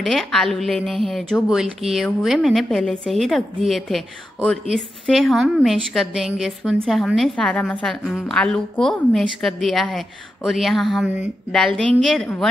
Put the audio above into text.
बड़े आलू लेने हैं जो बॉईल किए हुए मैंने पहले से ही रख दिए थे और इससे हम मैश कर देंगे। स्पून से हमने सारा मसाला आलू को मैश कर दिया है और यहाँ हम डाल देंगे।